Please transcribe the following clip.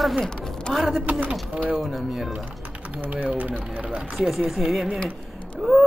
Agárrate, agárrate, pendejo. No veo una mierda. No veo una mierda. Sigue, sigue, sigue, bien, bien, bien.